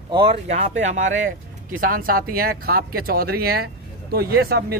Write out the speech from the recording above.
और यहाँ पे हमारे किसान साथी हैं, खाप के चौधरी हैं, तो ये सब मिल।